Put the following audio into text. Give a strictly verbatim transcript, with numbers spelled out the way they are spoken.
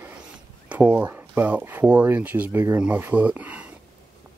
Four, about four inches bigger than my foot.